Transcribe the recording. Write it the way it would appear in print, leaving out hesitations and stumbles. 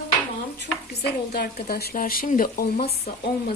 Tamam, çok güzel oldu arkadaşlar. Şimdi olmazsa olmaz.